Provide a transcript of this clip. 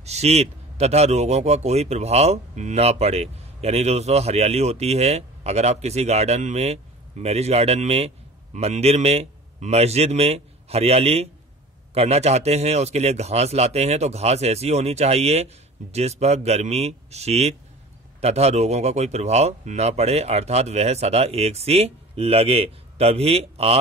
शीत तथा रोगों का कोई प्रभाव न पड़े। यानी दोस्तों हरियाली होती है, अगर आप किसी गार्डन में, मैरिज गार्डन में, मंदिर में, मस्जिद में हरियाली करना चाहते हैं, उसके लिए घास लाते हैं, तो घास ऐसी होनी चाहिए जिस पर गर्मी, शीत तथा रोगों का कोई प्रभाव न पड़े, अर्थात वह सदा एक सी लगे, तभी आप।